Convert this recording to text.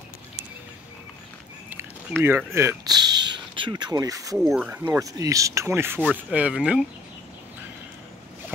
We are at 224 Northeast 24th Avenue.